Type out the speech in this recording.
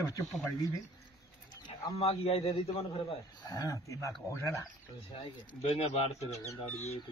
चुप पड़ गई फिर। अम्मा की आई दे दी तो मन फिर भाई। हाँ, ते माँ को हौसला। बिना बाहर से दाढ़ी।